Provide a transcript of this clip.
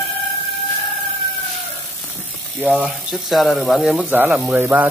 Thì chiếc xe này được bán với mức giá là 13.